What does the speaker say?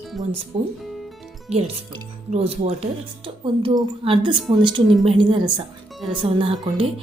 1 spoon, 2 spoon rose water, ಒಂದು ಅರ್ಧ ಸ್ಪೂನಷ್ಟು ನಿಂಬೆಹಣ್ಣಿನ ರಸವನ್ನು ಹಾಕ್ಕೊಂಡು.